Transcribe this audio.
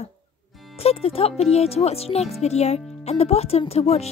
Click the top video to watch the next video and the bottom to watch